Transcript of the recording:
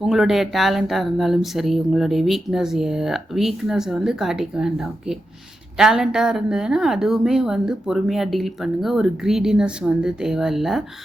உங்களுடைய டேலண்ட்டாக இருந்தாலும் சரி, உங்களுடைய வீக்னஸை வந்து காட்டிக்க வேண்டாம். ஓகே, டேலண்ட்டாக இருந்ததுன்னா அதுவுமே வந்து பொறுமையாக டீல் பண்ணுங்கள். ஒரு க்ரீடினஸ் வந்து தேவையில்லை.